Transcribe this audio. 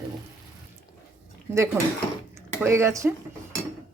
দেখুন হয়ে গেছে।